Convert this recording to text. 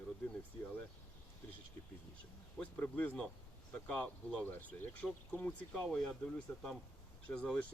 Родини всі, але трішечки пізніше. Ось приблизно така була версія. Якщо кому цікаво, я дивлюся, там ще залишилося.